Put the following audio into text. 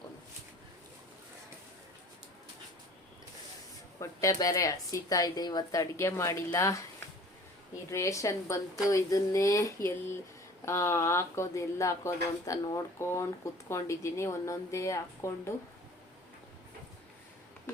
ಹೊಟ್ಟೆ ಬೇರೆ ಹಸಿತಾ ಇದೆ. ಇವತ್ತು ಅಡುಗೆ ಮಾಡಿಲ್ಲ. ಈ ರೇಷನ್ ಬಂತು, ಇದನ್ನೇ ಎಲ್ಲಿ ಹಾಕೋದು, ಎಲ್ಲ ಹಾಕೋದು ಅಂತ ನೋಡ್ಕೊಂಡು ಕುತ್ಕೊಂಡಿದ್ದೀನಿ. ಒಂದೊಂದೇ ಹಾಕ್ಕೊಂಡು.